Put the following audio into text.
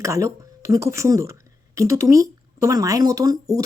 কালো, তুমি খুব সুন্দর, কিন্তু তুমি তোমার মায়ের মতন।